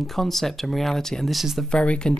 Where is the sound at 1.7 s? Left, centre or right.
Centre.